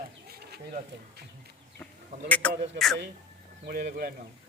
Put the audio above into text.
కేజీలు వస్తాయి. 100 రూపాయలు తీసుకుపోయి 3 ఏళ్ళు కూడా మేము.